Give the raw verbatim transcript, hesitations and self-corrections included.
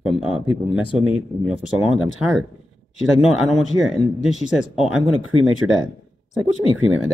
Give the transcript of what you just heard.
From uh, people messing with me, you know, for so long that I'm tired. She's like, no, I don't want you here. And then she says, oh, I'm gonna cremate your dad. It's like, what you mean cremate my dad?